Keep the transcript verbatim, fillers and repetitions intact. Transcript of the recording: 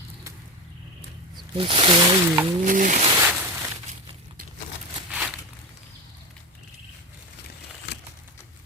สวยๆอยู่